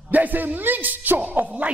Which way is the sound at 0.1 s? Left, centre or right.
Right.